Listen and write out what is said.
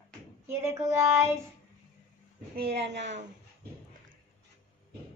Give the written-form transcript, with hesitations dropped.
ये देखो गाइस, मेरा नाम।